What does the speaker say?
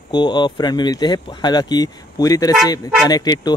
को फ्रंट में मिलते हैं। हालांकि पूरी तरह से कनेक्टेड तो।